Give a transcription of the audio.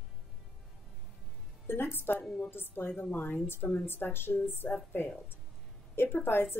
The next button will display the lines from inspections that failed. It provides